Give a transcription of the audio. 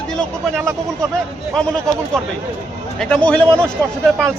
দিলেও কুরবানি আল্লাহ কবুল করবে, কম হলেও কবুল করবে। একটা মহিলা মানুষ কষ্ট করে পালছে।